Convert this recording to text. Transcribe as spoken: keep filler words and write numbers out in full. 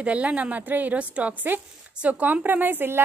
ಇದೆಲ್ಲ ನಮ್ಮ ಹತ್ರ ಇರೋ ಸ್ಟಾಕ್ಸೇ. ಸೊ ಕಾಂಪ್ರಮೈಸ್ ಇಲ್ಲ.